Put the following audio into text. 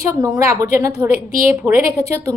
সব নোংরা আবর্জনা ধরে দিয়ে ভরে রেখেছো তুমি।